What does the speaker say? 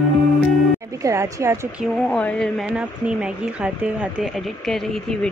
मैं अभी कराची आ चुकी हूँ और मैं ना अपनी मैगी खाते खाते एडिट कर रही थी।